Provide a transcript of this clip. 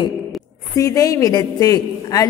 சிதைவிடத்து.